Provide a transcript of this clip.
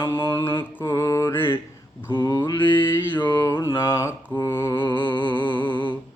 এমন করে ভুলিও না কো।